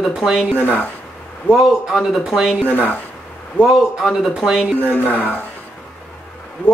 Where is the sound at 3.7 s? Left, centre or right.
Centre.